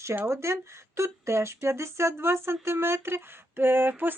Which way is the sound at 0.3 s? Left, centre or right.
Right.